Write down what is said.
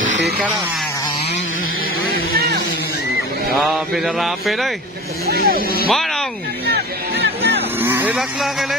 Tika na. Grabe na rapid ay. Manong! Relax lang kay.